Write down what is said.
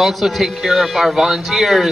Also take care of our volunteers.